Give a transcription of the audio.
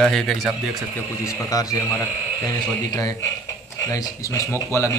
है गाइस, आप देख सकते हो कुछ इस प्रकार से हमारा डायनासोर दिख रहा है गाइस। इसमें स्मोक वाला भी।